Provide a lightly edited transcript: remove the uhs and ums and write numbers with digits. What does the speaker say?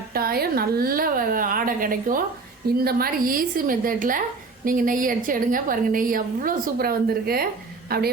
கட்டாயம் நல்ல ஆடை கிடைக்கும். இந்த மாதிரி ஈஸி மெத்தடில் நீங்கள் நெய் அடித்து எடுங்க. பாருங்கள், நெய் எவ்வளோ சூப்பராக வந்திருக்கு. அப்படியே.